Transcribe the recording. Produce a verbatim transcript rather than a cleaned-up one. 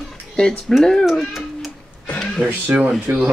It's blue. They're suing two.